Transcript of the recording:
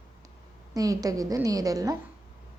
ನೀಟಾಗಿದ್ದು ನೀರೆಲ್ಲ.